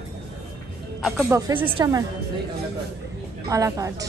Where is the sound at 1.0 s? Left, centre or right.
Centre.